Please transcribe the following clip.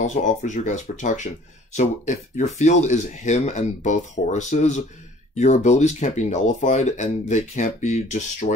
Also offers your guys protection. So if your field is him and both Horuses, your abilities can't be nullified and they can't be destroyed.